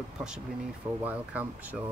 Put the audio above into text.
Possibly need for a wild camp, so.